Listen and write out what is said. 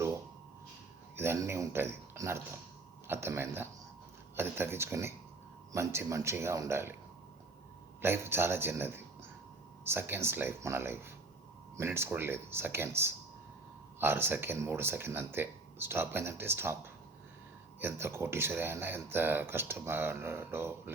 ఇదన్నీ ఉంటుంది అని అర్థం. అర్థమైందా? అది తగ్గించుకొని మంచి మనిషిగా ఉండాలి. లైఫ్ చాలా చిన్నది, సెకండ్స్ లైఫ్. మన లైఫ్ మినిట్స్ కూడా లేదు, seconds. 6 second, 3 second అంతే. స్టాప్ అయిందంటే స్టాప్. ఎంత కోటీశ్వరి అయినా, ఎంత కష్టంలో.